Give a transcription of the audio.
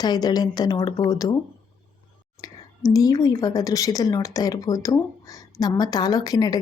ಇದ್ದಾಳೆ ಅಂತ ನೋಡ್ಬೋದು. ನೀವು ಇವಾಗ ದೃಶ್ಯದಲ್ಲಿ ನೋಡ್ತಾ ಇರ್ಬೋದು, ನಮ್ಮ ತಾಲೂಕಿನ.